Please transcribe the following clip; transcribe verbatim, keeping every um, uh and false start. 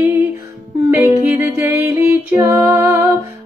Make it a daily job.